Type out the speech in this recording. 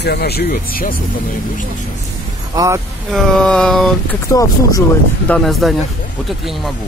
Она живет сейчас, вот она и вышла сейчас. А кто обслуживает данное здание? Вот это я не могу.